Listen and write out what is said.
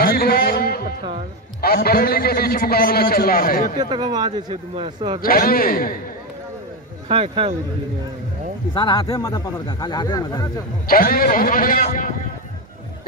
हरिद्वार और बरेली के बीच मुकाबला चल रहा है। एते तक आवाज छै तुम्हारा सब। चलिए खाए खाए उड़ गेलै। किसान हाथे मजा पकड़ का खाली हाथे मजा। चलिए बहुत बढ़िया।